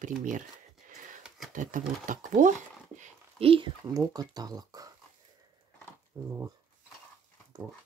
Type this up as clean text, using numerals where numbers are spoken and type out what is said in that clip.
Пример. Вот это вот так вот. И во каталог. Во. Во.